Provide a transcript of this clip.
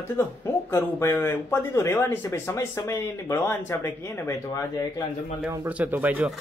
તો શું કરવું ભાઈ, હવે ઉપાધિ તો રહેવાની છે ભાઈ, સમય સમયની બળવાન છે આપણે કહીએ ને ભાઈ. તો આજે એકલા જમવા લેવાનું પડશે. તો ભાઈ જો.